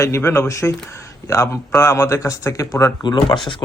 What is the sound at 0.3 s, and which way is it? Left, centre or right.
Speech, left.